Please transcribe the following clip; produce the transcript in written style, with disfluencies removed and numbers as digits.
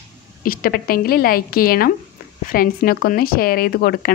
ഇഷ്ടപ്പെട്ടെങ്കിൽ ലൈക്ക് ചെയ്യണം, ഫ്രണ്ട്സിനൊക്കെ ഒന്ന് ഷെയർ ചെയ്ത് കൊടുക്കണം.